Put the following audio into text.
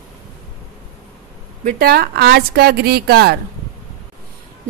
बेटा आज का गृह कार्य।